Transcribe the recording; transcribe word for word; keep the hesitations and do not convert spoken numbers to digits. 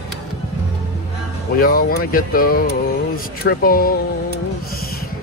We all want to get those triples.